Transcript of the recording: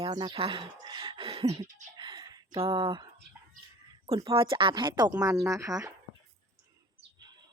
วนะคะ ก็ คุณพ่อจะอัดให้ตกมันนะคะ